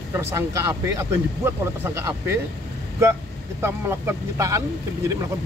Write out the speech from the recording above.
Tersangka AP atau yang dibuat oleh tersangka AP, juga kita melakukan penyitaan, tim penyidik melakukan.